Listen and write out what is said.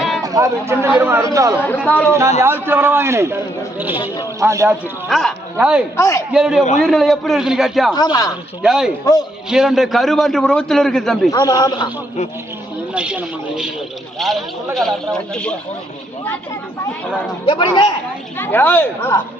அது சின்ன கிரமா இருந்தாலும் நான் யாருக்கு வர வாங்கினேன்? ஆ. ஏய், என்னுடைய உயிர்நிலை எப்படி இருக்குன்னு கேட்டியா? ஏய், இரண்டு கருவாண்டு உருவத்தில் இருக்கு தம்பி. ஆமா ஆமா. எப்படிங்க? ஏய்.